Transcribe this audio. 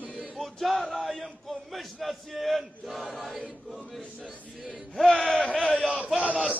وجرايمكم مش ناسيين، جرايمكم مش ناسيين. هي هي يا فلسطين.